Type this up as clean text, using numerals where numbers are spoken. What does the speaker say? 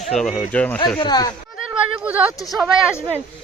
জয় মা সরস্বতী। আমাদের বাড়ির পূজা হচ্ছে, সবাই আসবেন।